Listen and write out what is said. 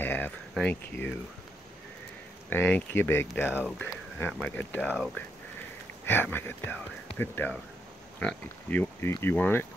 Have. Thank you. Thank you, big dog. That my good dog. That my good dog. Good dog. You want it?